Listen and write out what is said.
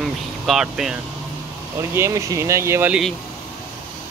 काटते हैं। और ये मशीन है ये वाली।